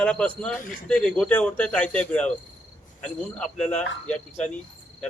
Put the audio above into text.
कालापासनं नुसते रेघोट्या ओढतायत आयत्या बिळावर आणि म्हणून आपल्याला या ठिकाणी.